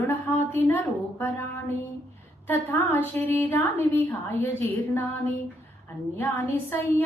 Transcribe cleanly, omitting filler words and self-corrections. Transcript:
గృహ్ణాతి నరోపరాణి తథా శరీరాన్ని విహాయ జీర్ణాని అన్యాని.